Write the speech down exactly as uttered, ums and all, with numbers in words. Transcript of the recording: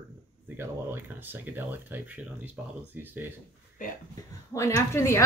They got a lot of like kind of psychedelic type shit on these bottles these days. Yeah. One after the